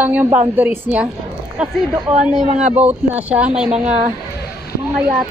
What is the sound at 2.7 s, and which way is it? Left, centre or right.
Speech, centre.